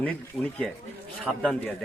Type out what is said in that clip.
উনিকে সাবধান দিয়ে।